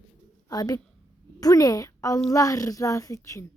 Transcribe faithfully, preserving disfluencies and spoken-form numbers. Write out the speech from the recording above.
Abi bu ne? Allah rızası için.